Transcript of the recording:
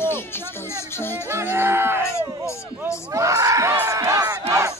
Beat just goes straight in.